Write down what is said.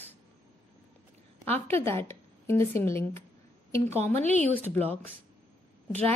After that, in the Simulink, in commonly used blocks, drag